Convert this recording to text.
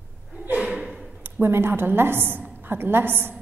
Women had less.